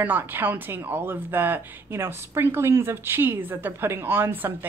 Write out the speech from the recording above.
They're not counting all of the, you know, sprinklings of cheese that they're putting on something.